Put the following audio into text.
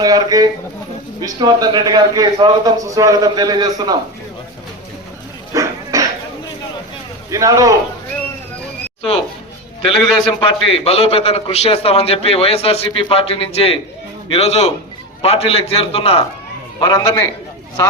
గారికి, విష్ణువర్ధన్ రెడ్డి గారికి స్వాగతం సుస్వాగతం తెలియజేస్తున్నాం. ఈనాడు తెలుగుదేశం పార్టీ బలోపేతానికి కృషి చేస్తామని చెప్పి వైఎస్ఆర్సీపీ పార్టీ నుంచి ఈరోజు పార్టీలోకి చేరుతున్న వారందరినీ.